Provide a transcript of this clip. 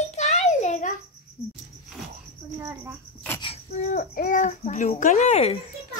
Blue colour.